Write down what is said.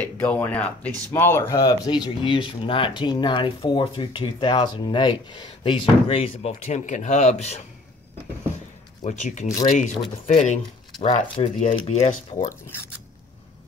Going out. These smaller hubs, these are used from 1994 through 2008. These are greasable Timken hubs, which you can grease with the fitting right through the ABS port.